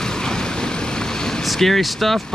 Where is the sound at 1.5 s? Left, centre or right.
Centre.